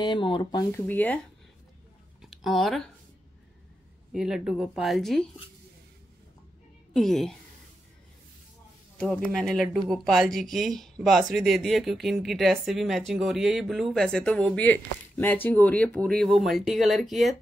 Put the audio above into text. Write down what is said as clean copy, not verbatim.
मोर पंख भी है और ये लड्डू गोपाल जी। ये तो अभी मैंने लड्डू गोपाल जी की बांसुरी दे दी है क्योंकि इनकी ड्रेस से भी मैचिंग हो रही है ये ब्लू। वैसे तो वो भी मैचिंग हो रही है पूरी, वो मल्टी कलर की है।